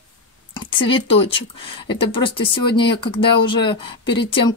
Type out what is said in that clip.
цветочек. Это просто сегодня я, когда уже перед тем,